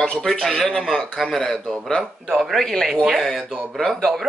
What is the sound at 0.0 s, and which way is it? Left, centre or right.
Speech, centre.